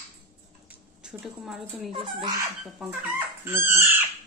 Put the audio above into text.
छोटे को मारो तो नीचे से देखो सबका पंख नोच रहा।